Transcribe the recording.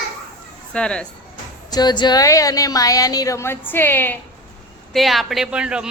સરસ. જો જય અને માયાની રમત છે તે આપણે પણ.